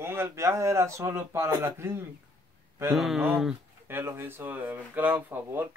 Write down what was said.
El viaje era solo para la clínica, pero no, él los hizo el gran favor.